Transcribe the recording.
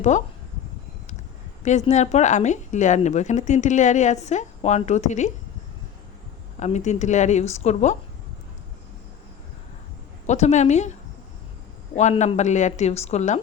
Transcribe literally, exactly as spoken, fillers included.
Page নেওয়ার পর আমি লেয়ার নেব। এখানে তিনটি লেয়ারই আছে, one two three. আমি তিনটি লেয়ারই ইউজ করব। প্রথমে আমি ওয়ান নাম্বার লেয়ারটি ইউজ করলাম।